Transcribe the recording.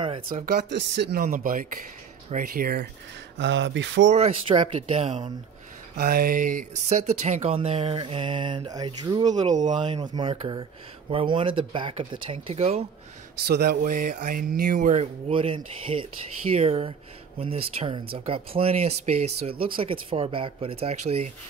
Alright, so I've got this sitting on the bike right here. Before I strapped it down, I set the tank on there and I drew a little line with marker where I wanted the back of the tank to go, so that way I knew where it wouldn't hit here when this turns. I've got plenty of space, so it looks like it's far back, but it's actually